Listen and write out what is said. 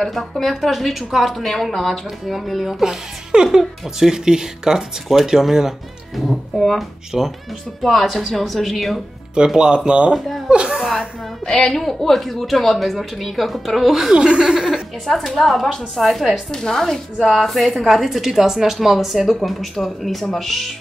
Tako kad mi neko traži ličnu kartu, ne mogu naći, brate, imam milion kartica. Od svih tih kartica, koja ti je omiljena? Ova. Što? Zato što plaćam s njom sve živo. To je platna, a? Da, to je platna. E, nju uvek izvučem odmah iz novčanika, ako prvu. E, sad sam gledala baš na sajtu, jer ste znali, za kreditne kartice čitala sam nešto malo da se edukujem, pošto nisam baš.